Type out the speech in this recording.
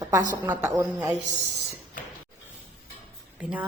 Papasok na taon, guys.